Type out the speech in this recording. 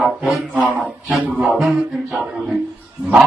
ತೆಲಂಗಾಣ ಕ್ಷೇತ್ರದ ಅಭಿವೃದ್ಧಿ ವಿಚಾರಗಳಲ್ಲಿ.